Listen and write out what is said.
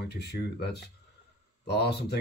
To shoot. That's the awesome thing.